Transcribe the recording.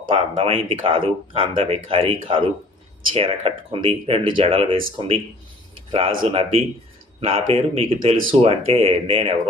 అందమైంది కాదు, అందవికారి కాదు. చీర కట్టుకుంది, రెండు జడలు వేసుకుంది. రాజు నవ్వి, నా పేరు మీకు తెలుసు అంటే నేనెవరో.